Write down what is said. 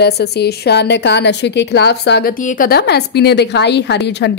Association का नशे के खिलाफ स्वागतीय कदम, एसपी ने दिखाई हरी झंडी।